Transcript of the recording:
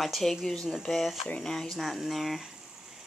My Tegu's in the bath right now. He's not in there.